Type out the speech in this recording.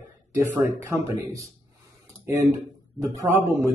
different companies. And the problem with